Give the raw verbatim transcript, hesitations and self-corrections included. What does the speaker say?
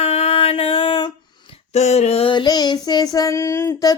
तरलेसे संत.